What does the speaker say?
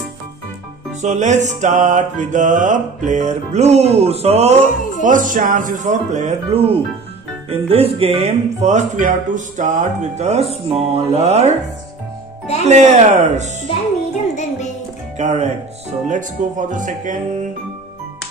So let's start with the player blue. So first chance is for player blue. In this game, first we have to start with the smaller players. Then medium, then big. Correct. So let's go for the second.